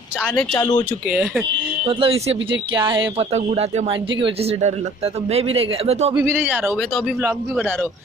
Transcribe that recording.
आने चालू हो चुके हैं। मतलब इसके पीछे क्या है, पतंग उड़ाते मांझे की वजह से डर लगता है। तो मैं भी नहीं गया, मैं तो अभी भी नहीं जा रहा हूँ, मैं तो अभी व्लॉग भी बना रहा हूँ।